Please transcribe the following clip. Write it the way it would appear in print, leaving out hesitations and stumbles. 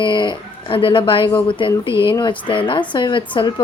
ಅದೆಲ್ಲ ಬಾಯಿಗೆ ಹೋಗುತ್ತೆ ಅಂದ್ಬಿಟ್ಟು ಏನೂ ಹಚ್ತಾ ಇಲ್ಲ. ಸೊ ಇವತ್ತು ಸ್ವಲ್ಪ.